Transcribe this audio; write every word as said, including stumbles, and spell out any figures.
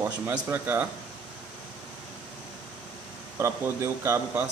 Mais para cá, para poder o cabo passar.